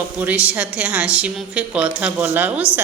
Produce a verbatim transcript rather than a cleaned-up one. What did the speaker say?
অপরের সাথে হাসি মুখে কথা বলাও।